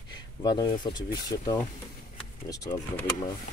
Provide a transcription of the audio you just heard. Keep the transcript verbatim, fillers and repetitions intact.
Wadą jest oczywiście to, jeszcze raz go wyjmę.